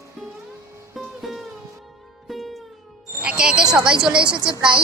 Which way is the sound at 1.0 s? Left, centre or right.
Centre.